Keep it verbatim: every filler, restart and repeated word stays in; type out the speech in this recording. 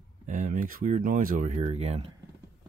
And it makes weird noise over here again.